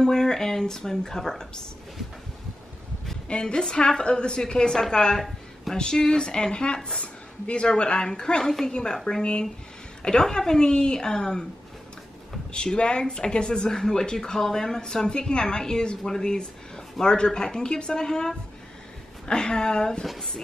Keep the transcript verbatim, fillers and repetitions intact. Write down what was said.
Swimwear and swim cover-ups. In this half of the suitcase, I've got my shoes and hats. These are what I'm currently thinking about bringing. I don't have any um, shoe bags, I guess is what you call them. So I'm thinking I might use one of these larger packing cubes that I have. I have, let's see.